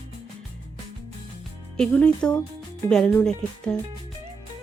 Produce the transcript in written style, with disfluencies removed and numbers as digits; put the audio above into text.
এগুলোই তো বেড়ানোর এক একটা।